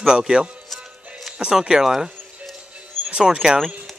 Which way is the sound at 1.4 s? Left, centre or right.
Centre.